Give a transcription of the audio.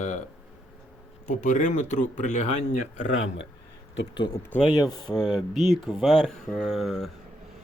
По периметру прилягання рами. Тобто обклеїв бік, верх.